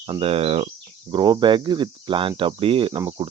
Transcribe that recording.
அந்த grow bag with plant அப்படியே நம்ம.